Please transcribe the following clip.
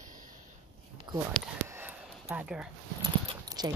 Good. Better.